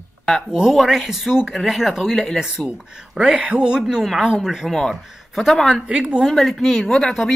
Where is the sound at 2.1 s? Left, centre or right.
Centre.